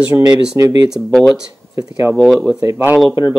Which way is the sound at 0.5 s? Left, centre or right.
Right.